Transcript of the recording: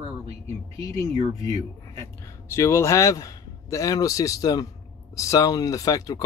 Impeding your view. So you will have the Android system sound in the factory.